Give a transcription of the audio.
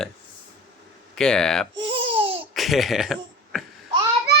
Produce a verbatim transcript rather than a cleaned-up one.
Cap cap.